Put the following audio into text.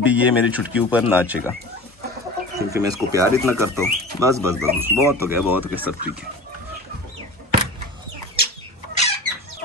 ये मेरी चुटकी ऊपर नाचेगा क्योंकि मैं इसको प्यार इतना करता हूँ। बस बस बस, बहुत हो गया, बहुत हो गया, सब ठीक है।